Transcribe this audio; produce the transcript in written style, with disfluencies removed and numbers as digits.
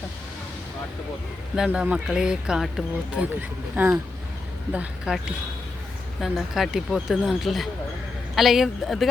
ഇതാണ്ടോ മക്കളെ കാട്ടുപോത്ത്. ആ ഇതാ കാട്ടി, ഇതാണ്ടോ കാട്ടിപ്പോത്ത് എന്ന് പറഞ്ഞിട്ടില്ലേ? അല്ല, ഈ ഇത്.